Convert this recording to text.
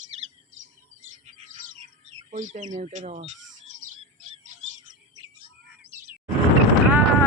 ওই টাইমে ওইটা দেওয়া আছে।